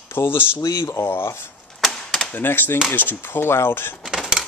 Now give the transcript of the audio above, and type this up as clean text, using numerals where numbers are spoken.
Pull the sleeve off. The next thing is to pull out